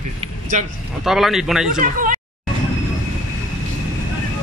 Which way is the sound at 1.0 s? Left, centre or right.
Centre.